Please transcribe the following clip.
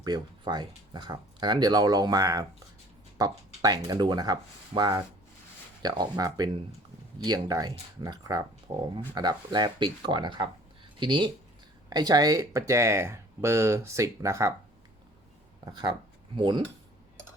เปลวไฟนะครับดังนั้นเดี๋ยวเราลองมา ปรับแต่งกันดูนะครับ ว่า จะออกมาเป็นเยี่ยงใดนะครับ ผมอันดับแรกปิดก่อนนะครับ ทีนี้ ให้ใช้ประแจเบอร์ 10 นะครับ หมุน